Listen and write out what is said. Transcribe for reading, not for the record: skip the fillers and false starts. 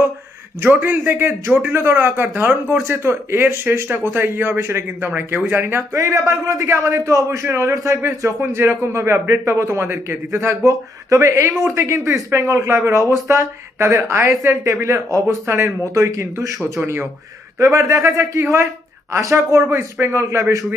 জটিল থেকে জটিলতর আকার ধারণ করছে। তো এর শেষটা কোথায় গিয়ে হবে সেটা কিন্তু আমরা কেউ জানি না। তো এই ব্যাপারগুলোর দিকে আমাদের তো অবশ্যই নজর থাকবে, যখন যেরকম ভাবে আপডেট পাবো তোমাদেরকে দিতে থাকবো। তবে এই মুহূর্তে কিন্তু ইস্টবেঙ্গল ক্লাবের অবস্থা তাদের আইএসএল টেবিলের অবস্থানের মতোই কিন্তু শোচনীয়। তো এবার দেখা যাক কি হয়। আশা করবো ইস্টবেঙ্গল ক্লাবের সুদীপ।